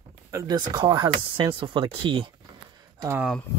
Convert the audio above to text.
This car has a sensor for the key.